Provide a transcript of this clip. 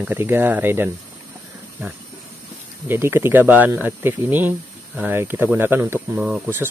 Yang ketiga Raiden. Nah, jadi ketiga bahan aktif ini kita gunakan untuk khusus